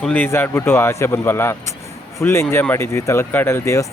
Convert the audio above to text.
Full ಈಜಾಡ್ಬಿಟ್ಟು ಆಚೆ ಬಂದ್ವಲ್ಲ, full enjoy ಮಾಡಿದ್ವಿ ತಲಕಾಡಲ್ಲಿ ದೇವಸ್ಥಾನ.